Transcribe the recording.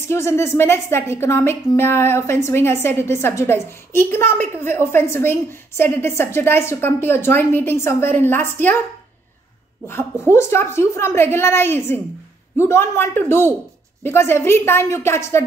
Excuse in this minutes that economic offense wing has said it is sub judice. Economic offense wing said it is sub judice to come to your joint meeting somewhere in last year. Who stops you from regularizing? You don't want to do, because every time you catch the